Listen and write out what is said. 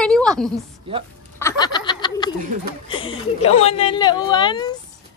Only ones? Yep. Come on then, little ones.